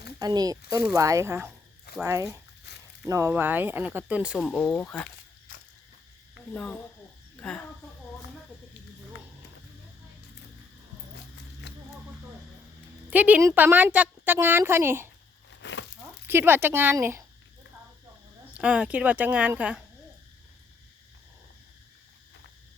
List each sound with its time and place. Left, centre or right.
0.2 s a woman's voice: centre
6.5 s speech: centre
11.6 s a sound: left
13.1 s a woman's voice: centre
15.4 s a sound: left
16.2 s a woman's voice: centre
18.5 s speech: centre